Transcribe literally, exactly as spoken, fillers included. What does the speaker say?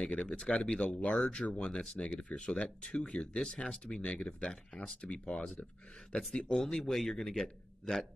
Negative. It's got to be the larger one that's negative here. So that two here, this has to be negative, that has to be positive. That's the only way you're going to get that.